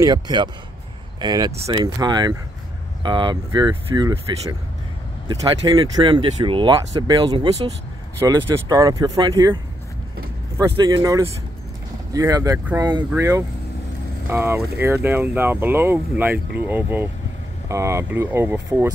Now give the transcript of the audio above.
Of pep, and at the same time, very fuel efficient. The titanium trim gets you lots of bells and whistles. So let's just start up here front here. First thing you notice, you have that chrome grille with the air down below, nice blue oval 4